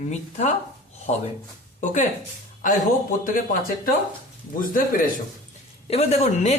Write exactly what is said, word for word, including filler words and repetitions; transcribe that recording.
মিথ্যা হবে। ওকে, I hope প্রত্যেকে পাঁচেরটা বুঝতে পেরেছো। এবার দেখো, নেক্সট।